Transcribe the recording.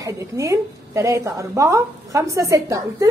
2 3 4 5 6. قلت.